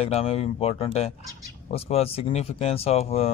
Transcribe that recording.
Diagram भी important है। उसके बाद सिग्निफिकेंस ऑफ।